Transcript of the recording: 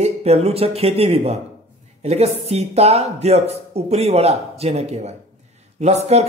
પહેલું છે ખેતી વિભાગ, એટલે કે સીતાધ્યક્ષ, ઉપરી વડા જેને કહેવાય. લશ્કર.